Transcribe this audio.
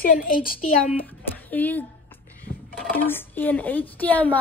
See an HDMI. You see an HDMI.